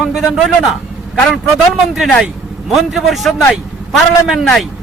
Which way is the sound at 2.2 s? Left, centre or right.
Centre.